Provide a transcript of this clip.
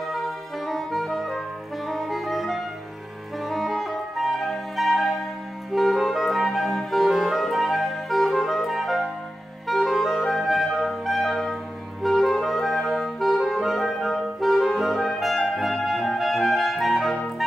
(no speech)